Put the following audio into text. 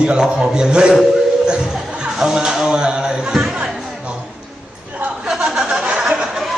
ก็ล็อกคอเบียร์เฮ้ย เอามาเอามาอะไรอย่างเงี้ยเนาะ